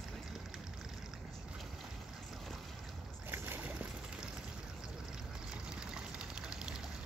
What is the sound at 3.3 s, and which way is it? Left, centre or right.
Boat, right.